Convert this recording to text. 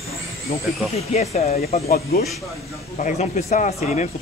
Donc toutes les pièces, il n'y a pas de droite-gauche. Par exemple, ça, c'est les mêmes sur